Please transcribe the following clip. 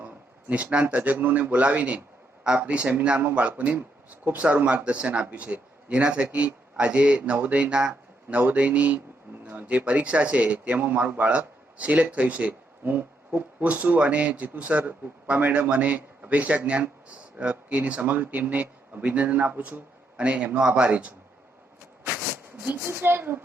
નિષ્ણાંત તજજ્ઞોને બોલાવીને આ ફ્રી સેમિનારમાં બાળકોને ખૂબ સારું માર્ગદર્શન આપ્યું છે, જેના થકી આજે નવોદયની જે પરીક્ષા છે તેમાં મારું બાળક સિલેક્ટ થયું છે. હું ખૂબ ખુશ છું અને જીતુ સર, કૃપા મેડમ અને અપેક્ષા જ્ઞાન કીની સમગ્ર ટીમને અભિનંદન આપું છું અને એમનો આભારી છું. જીતુ સર.